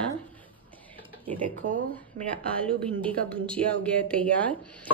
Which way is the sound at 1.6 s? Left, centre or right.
Right.